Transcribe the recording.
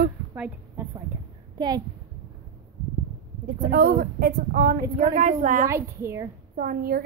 Right, that's right. Okay. It's over. It's on your guys' left. Right here. It's on your.